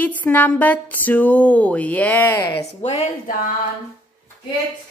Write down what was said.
It's number 2. Yes, well done. Good.